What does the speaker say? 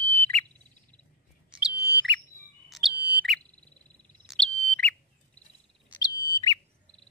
(no speech)